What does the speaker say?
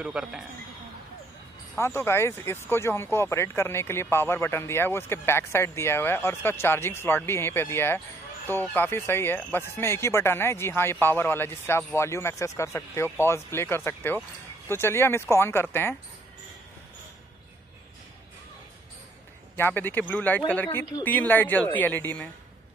शुरू करते हैं। हाँ तो गाइज़, इसको जो हमको ऑपरेट करने के लिए पावर बटन दिया है वो इसके बैक साइड दिया हुआ है और इसका चार्जिंग स्लॉट भी यहीं पे दिया है, तो काफ़ी सही है। बस इसमें एक ही बटन है, जी हाँ, ये पावर वाला, जिससे आप वॉल्यूम एक्सेस कर सकते हो, पॉज प्ले कर सकते हो। तो चलिए हम इसको ऑन करते हैं। यहाँ पे देखिए blue light colour की 3 लाइट जलती है एलईडी में।